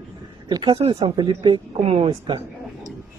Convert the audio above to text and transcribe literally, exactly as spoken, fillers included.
El caso de San Felipe, ¿cómo está?